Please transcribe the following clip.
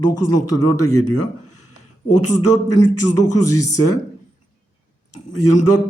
9.4'e geliyor. 34.309 hisse 24.